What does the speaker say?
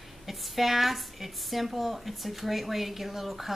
It's fast, it's simple, it's a great way to get a little color.